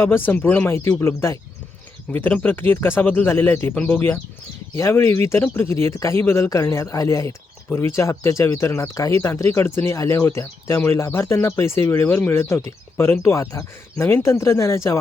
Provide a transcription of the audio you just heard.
बाबत संपूर्ण माहिती उपलब्ध आहे. वितरण प्रक्रियेत कसा बदल झालेला आहे ते पण बघूया. यावेळी वितरण प्रक्रियेत काही बदल करण्यात आले आहेत. पूर्वीच्या हप्त्याच्या वितरणात काही तांत्रिक अडचणी आल्या होत्या, त्यामुळे लाभार्थ्यांना पैसे वेळेवर मिळत नव्हते. परंतु आता नवीन तंत्रज्ञानाच्या.